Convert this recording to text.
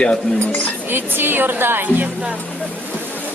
Atmamız. Iti Iordania.